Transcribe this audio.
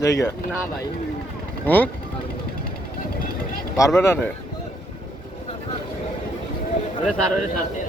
জায়গা। না ভাই। হুম, পারবে না রে। ওরে স্যার, ওরে স্যার।